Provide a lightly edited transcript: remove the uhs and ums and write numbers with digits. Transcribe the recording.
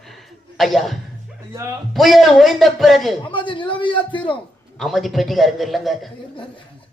ஐயா, புயல் ஓய்ந்த பிறகு அமைதி நிலவியா தீரும். அமைதி பெட்டிக்காரங்க இல்லைங்க.